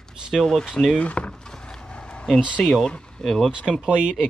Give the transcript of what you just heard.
Still looks new and sealed. It looks complete.